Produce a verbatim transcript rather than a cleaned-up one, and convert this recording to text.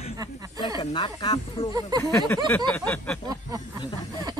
ใจกันนับกับลูก